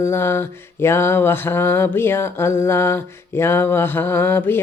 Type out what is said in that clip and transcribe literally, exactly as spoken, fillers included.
അല്ലാ യാ Wahab യാ അല്ലാ യാ Wahab.